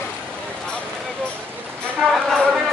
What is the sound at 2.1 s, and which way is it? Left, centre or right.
Speech, centre.